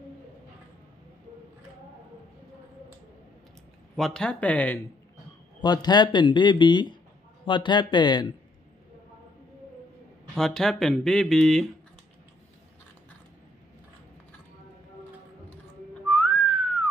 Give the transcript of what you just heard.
What happened? What happened, baby? What happened? What happened, baby?